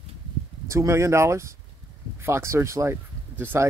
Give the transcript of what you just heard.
$2 million. Fox Searchlight decided.